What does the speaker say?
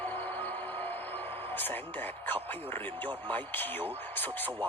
แสงแดดขับให้เรือนยอดไม้เขียวสดสว่าง